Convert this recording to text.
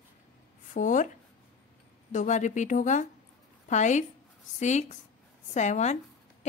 4, दो बार रिपीट होगा, 5 6 7।